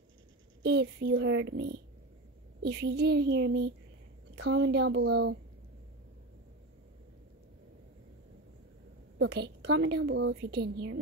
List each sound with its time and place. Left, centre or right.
0.7 s speech: right
9.2 s speech: right